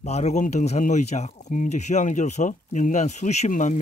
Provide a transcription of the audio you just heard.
마루금 등산로이자 국민적 휴양지로서 연간 수십만